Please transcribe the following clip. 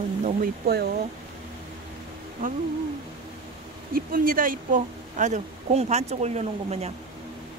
너무 이뻐요. 아유, 이쁩니다. 이뻐. 아주 공 반쪽 올려놓은 거 마냥.